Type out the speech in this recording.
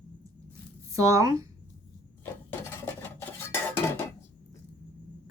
สอง